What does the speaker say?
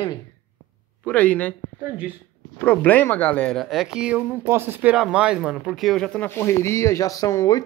Por aí, né? Entendi. O problema, galera, é que eu não posso esperar mais, mano, porque eu já tô na correria, já são 8.